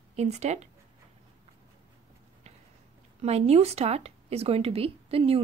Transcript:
Instead, my new start is going to be the new